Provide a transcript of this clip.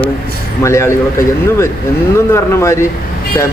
മലയാളികളൊക്കെ എന്നും വരും. എന്നും പറഞ്ഞ മാതിരി.